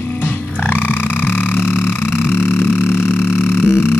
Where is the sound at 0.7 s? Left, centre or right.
Left.